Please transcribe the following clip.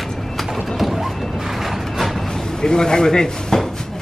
你俾我睇佢先。